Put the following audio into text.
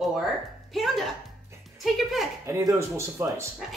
Or panda. Take your pick. Any of those will suffice.